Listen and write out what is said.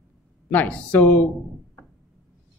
Nice. So